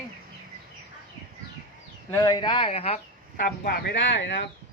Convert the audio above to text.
เลยได้นะครับ ต่ำกว่าไม่ได้นะครับ